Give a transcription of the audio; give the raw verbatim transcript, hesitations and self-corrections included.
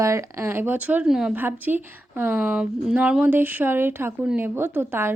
আর এবছর ভাবছি নর্মদেশ্বরের ঠাকুর নেব, তো তার।